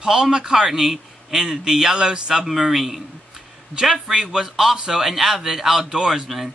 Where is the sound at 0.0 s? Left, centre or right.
Centre.